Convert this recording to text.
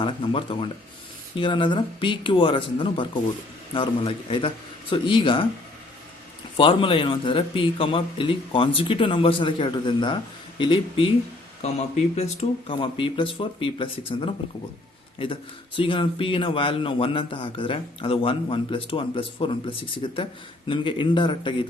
ನಾಲ್ಕು ನಂಬರ್ ತೊಗೊಂಡೆ. ಈಗ ನಾನು ಅದನ್ನು PQRS ಅಂತಲೂ ಬರ್ಕೋಬೋದು ನಾರ್ಮಲಾಗಿ, ಆಯಿತಾ? ಸೊ ಈಗ ಫಾರ್ಮುಲಾ ಏನು ಅಂತಂದರೆ, ಪಿ ಕಮ, ಇಲ್ಲಿ ಕಾನ್ಸಿಕ್ಯೂಟಿವ್ ನಂಬರ್ಸ್ ಅಂತ ಕೇಳಿರೋದ್ರಿಂದ ಇಲ್ಲಿ p comma p plus two comma p plus four, p plus six ಅಂತಲೂ ಬರ್ಕೋಬೋದು, ಆಯಿತಾ? ಸೊ ಈಗ ನಾನು ಪಿನ ವ್ಯಾಲ್ಯೂನ ಒನ್ ಅಂತ ಹಾಕಿದ್ರೆ ಅದು 1, 1 plus 2, 1 plus 4, 1 plus 6 ಸಿಗುತ್ತೆ ನಿಮಗೆ ಇಂಡೈರೆಕ್ಟಾಗಿ.